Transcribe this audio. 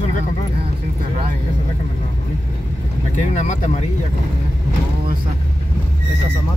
Lo voy a comprar. Ah, sí, Ferrari. Esa déjamela a mí. Aquí hay una mata amarilla. Oh, esa. Esa mata.